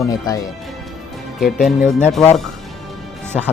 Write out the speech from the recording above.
येत आहे. K10 news network, Shahada.